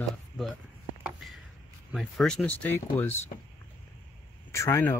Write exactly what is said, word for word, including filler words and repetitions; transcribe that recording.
But my first mistake was trying to